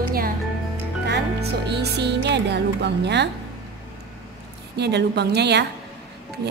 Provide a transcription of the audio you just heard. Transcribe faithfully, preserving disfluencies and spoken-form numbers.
Kan so easy, ini ada lubangnya. Ini ada lubangnya ya.